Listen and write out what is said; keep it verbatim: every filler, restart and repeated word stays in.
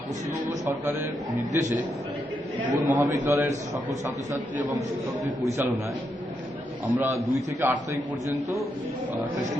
পশ্চিমবঙ্গ সরকারের নির্দেশে গৌড় মহাবিদ্যালয়ের সকল ছাত্রছাত্রী এবং শিক্ষকদের পরিচালনায় আমরা দুই থেকে আট তারিখ পর্যন্ত আহ, একটা।